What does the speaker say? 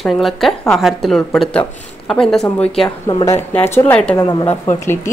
ഭക്ഷണങ്ങളൊക്കെ ആഹാരത്തിൽ ഉൾപ്പെടുത്തുക. അപ്പോൾ എന്താ സംഭവിക്കുക? നമ്മുടെ നാച്ചുറലായിട്ട് തന്നെ നമ്മുടെ ഫെർട്ടിലിറ്റി.